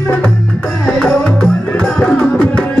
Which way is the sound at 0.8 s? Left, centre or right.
Centre.